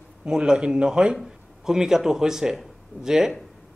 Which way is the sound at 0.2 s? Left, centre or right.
Centre.